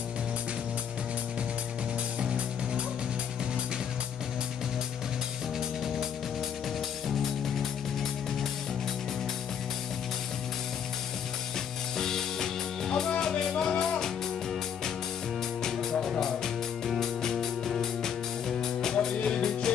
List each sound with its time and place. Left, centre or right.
2.1 s music: right
12.0 s music: centre
15.6 s music: centre